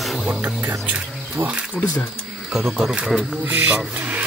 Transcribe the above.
What a capture. What is that? Karo, karo, karo.